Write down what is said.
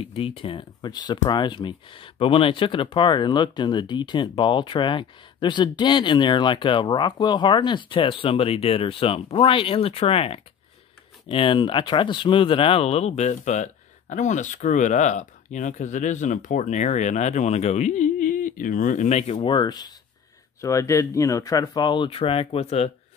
Detent, which surprised me. But when I took it apart and looked in the detent ball track, there's a dent in there like a Rockwell hardness test somebody did or something, right in the track. And I tried to smooth it out a little bit, but I don't want to screw it up, you know, because it is an important area, and I didn't want to go and make it worse. So I did, you know, try to follow the track with a